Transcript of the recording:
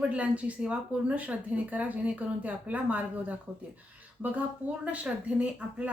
वडिलांची सेवा पूर्ण श्रद्धेने करा, जेणेकरून ते आपल्याला मार्ग दाखवतील. बघा, पूर्ण श्रद्धेने आपल्याला.